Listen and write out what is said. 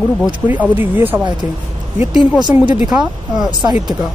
भोजपुरी, अवधि, ये सब आए थे। ये 3 क्वेश्चन मुझे दिखा साहित्य का।